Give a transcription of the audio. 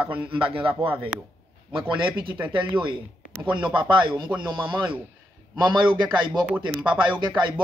M pa gen rapò avè yo. Mwen konnen e pitit entèl yo ye. M konn non papa yo, m konn non manman yo. Manman yo gen kay bò kote m, papa yo gen kay bò.